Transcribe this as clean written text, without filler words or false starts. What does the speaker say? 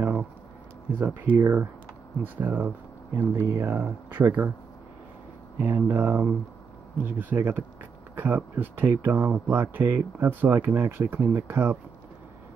Is up here instead of in the trigger. And as you can see, I got the cup just taped on with black tape. That's so I can actually clean the cup.